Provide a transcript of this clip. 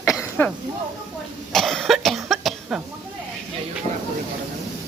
Yeah, you're gonna have to record.